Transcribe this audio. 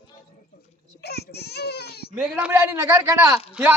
मेघडांबरी आणि नगारखाना हे.